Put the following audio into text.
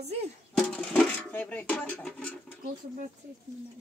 زين. خبره.